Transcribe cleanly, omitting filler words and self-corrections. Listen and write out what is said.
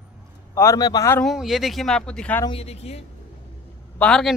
और मैं बाहर हूँ, ये देखिए मैं आपको दिखा रहा हूँ, ये देखिए बाहर का।